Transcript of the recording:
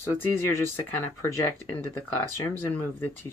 So it's easier just to kind of project into the classrooms and move the teachers.